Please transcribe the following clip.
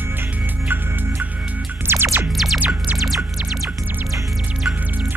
(no speech)